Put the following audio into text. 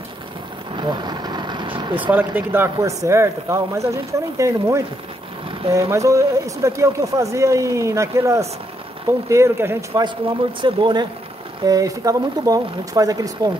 Ó, eles falam que tem que dar a cor certa e tal, mas eu não entendo muito. Mas isso daqui é o que eu fazia naquelas ponteiros que a gente faz com um amortecedor, né? E ficava muito bom. A gente faz aqueles ponteiros.